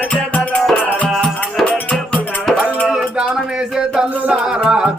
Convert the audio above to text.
తల్లి దానమేసే తల్లులారా.